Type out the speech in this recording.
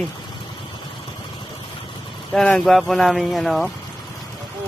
Yan ang gwapo namin ano.